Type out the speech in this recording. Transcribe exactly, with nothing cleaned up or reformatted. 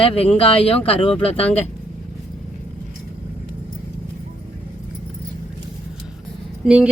வெங்காயம் கருவேப்பிலை தாங்க. நீங்கள்.